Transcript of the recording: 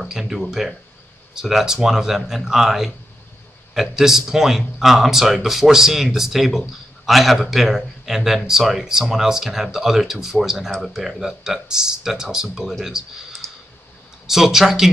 Can do a pair. So that's one of them. And I, at this point, I'm sorry, before seeing this table, I have a pair, and then, sorry, someone else can have the other 2 fours and have a pair. That's how simple it is. So tracking.